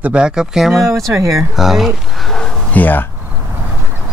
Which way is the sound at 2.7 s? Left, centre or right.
Left.